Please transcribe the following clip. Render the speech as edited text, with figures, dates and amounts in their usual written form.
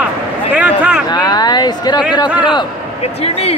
Stay on top. Nice. Get up, get up, get up. Get to your knees.